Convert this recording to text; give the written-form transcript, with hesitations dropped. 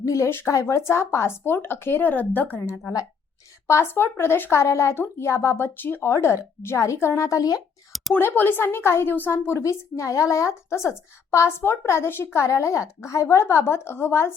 Nilesh घायवळचा passport अखेर रद्द करण्यात आलाय. पासपोर्ट प्रदेश कार्यालयातून याबाबतची ऑर्डर जारी करण्यात आली आहे. पुणे पोलिसांनी काही दिवसांपूर्वीच न्यायालयात तसंच पासपोर्ट प्रादेशिक कार्यालयात घायवळबाबत अहवाल.